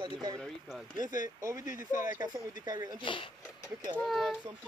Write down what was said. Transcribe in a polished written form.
You say, oh, we do this like something we decorate. Don't you? Look here, I want something.